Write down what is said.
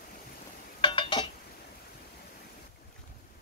(no speech)